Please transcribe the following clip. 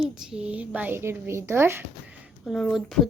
যে বাইরের ওয়েদার, কোনো রোদ।